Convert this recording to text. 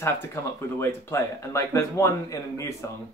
Have to come up with a way to play it. And like, there's one in a new song.